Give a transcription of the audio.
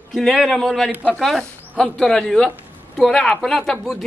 कि ले रमौल वाली पकड़, हम तोरा लियो। तोरा अपना तो बुद्धि।